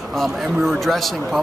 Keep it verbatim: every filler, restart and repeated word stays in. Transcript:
Um, and we were addressing